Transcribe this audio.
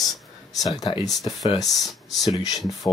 So that is the first solution for